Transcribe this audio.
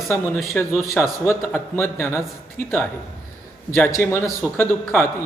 असा मनुष्य जो शाश्वत आत्मज्ञानात स्थित आहे, ज्याचे मन सुखदुःखात.